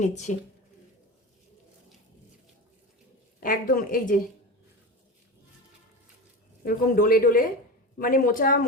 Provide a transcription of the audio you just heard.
নিচ্ছি একদম, এই যে এরকম ডলে ডলে, মানে মোচা।